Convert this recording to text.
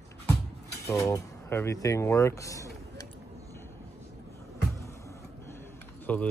So everything works. So the